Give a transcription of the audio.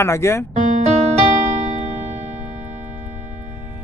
Again.